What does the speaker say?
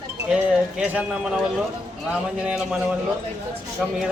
కేశన్న మనవళ్ళు, రామాంజనేయుల మనవళ్ళు, ఇంకా.